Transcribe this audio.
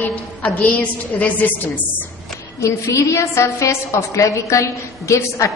Against resistance. Inferior surface of clavicle gives a